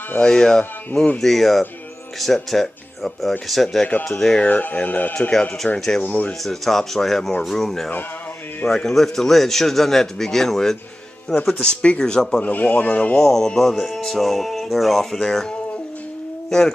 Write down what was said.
I moved the cassette deck up to there and took out the turntable, moved it to the top so I have more room now where I can lift the lid. Should have done that to begin with. And I put the speakers up on the wall above it, so they're off of there. And of